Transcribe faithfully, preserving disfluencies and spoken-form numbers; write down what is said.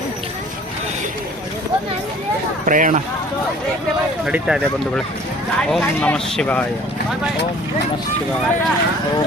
ಪ್ರಯಾಣ ನಡೀತಾ ಇದೆ ಬಂಧುಗಳೇ. ಓಂ ನಮಃ ಶಿವಾಯ, ಓಂ ನಮಃ ಶಿವಾಯ, ಓಂ.